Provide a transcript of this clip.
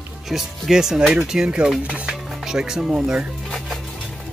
Just guessing 8 or 10 coals. Just shake some on there.